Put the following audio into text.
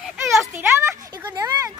Y los tiraba y cuando